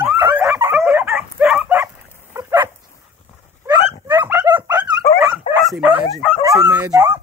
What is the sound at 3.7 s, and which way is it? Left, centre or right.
Dog, centre.